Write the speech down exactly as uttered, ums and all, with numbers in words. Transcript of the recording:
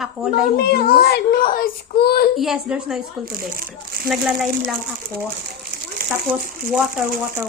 Ako, lime juice. No school. Yes, there's no school today. Nagla-lime lang ako. Tapos, water, water,